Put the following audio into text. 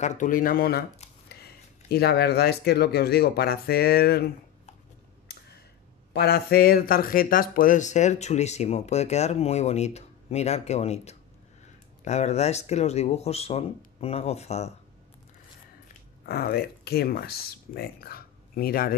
Cartulina mona. Y la verdad es que es lo que os digo, para hacer tarjetas puede ser chulísimo, puede quedar muy bonito. Mirad qué bonito. La verdad es que los dibujos son una gozada. A ver, ¿qué más? Venga, mirar.